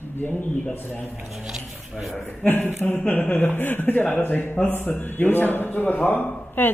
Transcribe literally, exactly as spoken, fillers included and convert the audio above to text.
用一个吃两片了两个。哎呀，我觉得那个最好吃，又香。这个汤。哎。